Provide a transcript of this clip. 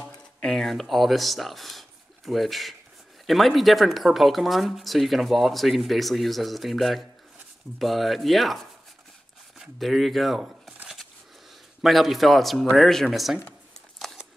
and all this stuff, which it might be different per Pokemon, so you can evolve, so you can basically use it as a theme deck. But yeah, there you go. Might help you fill out some rares you're missing.